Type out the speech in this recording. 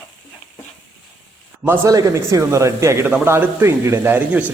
മസാലയൊക്കെ മിക്സ് ചെയ്തൊന്ന് റെഡി ആക്കിയിട്ട് നമ്മുടെ അടുത്ത ഇൻഗ്രീഡിയന്റ് അരിഞ്ഞു.